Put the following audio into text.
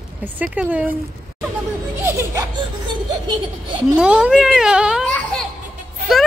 Hoşçakalın. Ne oluyor ya?